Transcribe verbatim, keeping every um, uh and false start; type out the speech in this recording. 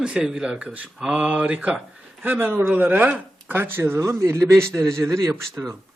Sevgili arkadaşım? Harika. Hemen oralara kaç yazalım? elli beş dereceleri yapıştıralım.